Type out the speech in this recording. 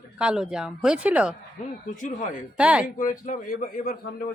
কালো জাম হয়েছিল? হুম, প্রচুর হয়। তাই? করেছিলাম, এবার সামনে।